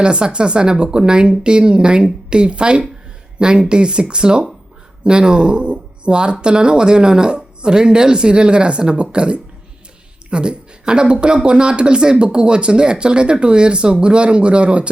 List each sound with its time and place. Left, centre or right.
0.0 s speech: right